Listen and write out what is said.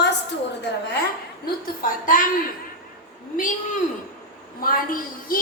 First ஒரு தடவை நுத்ஃபதம் மிம் மணியின்.